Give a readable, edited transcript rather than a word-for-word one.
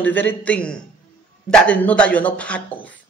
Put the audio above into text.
The very thing that they know that you're not part of.